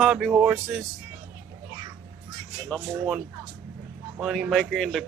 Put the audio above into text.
Hobbyhorses, the number one money maker in the